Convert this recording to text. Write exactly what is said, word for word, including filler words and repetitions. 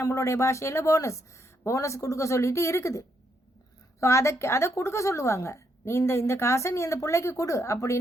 நம்மளுடைய பாஷையில் bonus bonus கொடுக்க சொல்லிட்டு இருக்குது. ஸோ அதை அதை கொடுக்க சொல்லுவாங்க. நீ இந்த இந்த காசை நீ அந்த பிள்ளைக்கு கொடு அப்படின்னு.